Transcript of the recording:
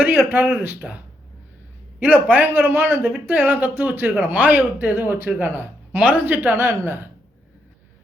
பெரிய டெரரிஸ்டா? இல்லை பயங்கரமான இந்த வித்தையெல்லாம் கற்று வச்சிருக்கானா? மாய வித்தை எதுவும் வச்சுருக்கானா? மறைஞ்சிட்டானா என்ன?